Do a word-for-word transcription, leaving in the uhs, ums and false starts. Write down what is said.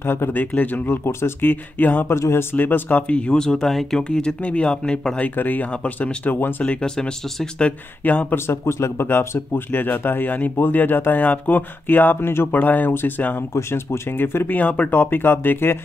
उठाकर देख ले जनरल कोर्सेज की, यहाँ पर जो है सिलेबस काफ़ी ह्यूज होता है, क्योंकि जितनी भी आपने पढ़ाई करी यहाँ पर सेमेस्टर वन से लेकर सेमेस्टर सिक्स तक यहाँ पर सब कुछ लगभग आपसे पूछ लिया जाता है, यानी बोल दिया जाता है आपको कि आपने जो पढ़ा है उसी से हम क्वेश्चंस पूछेंगे। फिर भी यहाँ पर टॉपिक आप देखें।